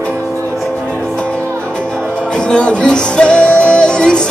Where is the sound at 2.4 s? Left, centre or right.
Left.